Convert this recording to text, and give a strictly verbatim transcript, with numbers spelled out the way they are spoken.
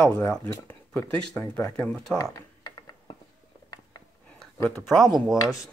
Out, just put these things back in the top. But the problem was